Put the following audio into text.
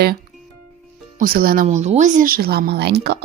У зеленому лузі жила маленька.